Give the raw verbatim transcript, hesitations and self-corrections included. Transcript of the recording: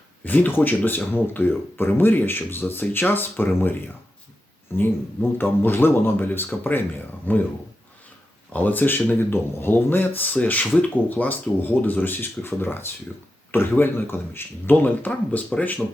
Він хоче досягнути перемир'я, щоб за цей час перемир'я, ні, ну там, можливо, Нобелівська премія миру, але це ще невідомо. Головне — це швидко укласти угоди з Російською Федерацією, торгівельно-економічні. Дональд Трамп, безперечно,